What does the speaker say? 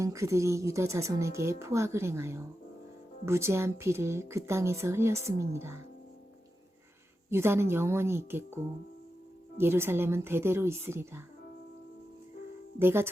그들이 유다 자손에게 포악을 행하여 무죄한 피를 그 땅에서 흘렸음이니라. 유다는 영원히 있겠고 예루살렘은 대대로 있으리라. 내가